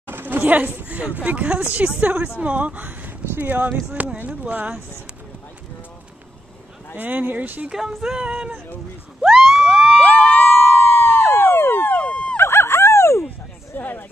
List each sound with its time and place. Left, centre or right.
0.0 s speech: right
7.0 s speech: right
7.7 s speech: centre
8.2 s speech: right
9.2 s a sound: centre
10.0 s a sound: left
12.1 s a sound: left
12.4 s dog: left
13.7 s speech: left